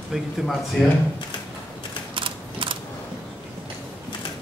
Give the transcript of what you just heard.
Legitymację.